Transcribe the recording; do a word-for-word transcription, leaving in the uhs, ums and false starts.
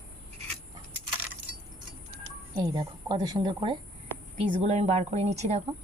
এই দেখো কত সুন্দর করে পিসগুলো আমি বার করে নিচ্ছি দেখো।